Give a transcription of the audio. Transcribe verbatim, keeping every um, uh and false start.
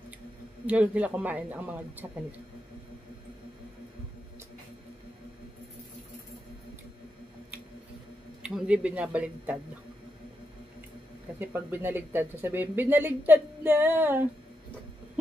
Ganun sila kumain ang mga Japanese. Hindi binabaligtad. Kasi pag binaligtad, sasabihin, binaligtad na!